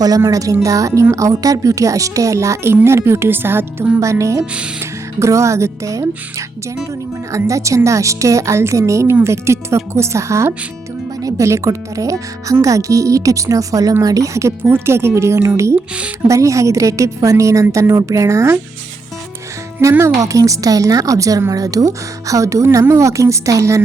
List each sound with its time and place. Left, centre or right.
0.3 s a woman's voice: right
4.0 s a woman's voice: right
7.3 s a woman's voice: right
11.2 s music: right
11.4 s a woman's voice: right
19.8 s speech: right
20.1 s a woman's voice: right